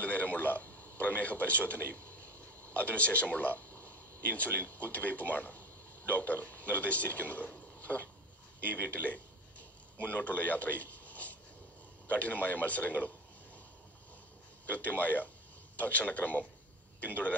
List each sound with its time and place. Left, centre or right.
0.0 s a sound: left
2.7 s a man's voice: left
14.7 s a man's voice: left